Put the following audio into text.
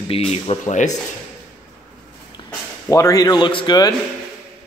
Be replaced. Water heater looks good.